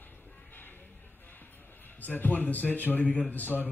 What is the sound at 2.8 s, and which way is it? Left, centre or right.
Speech, left.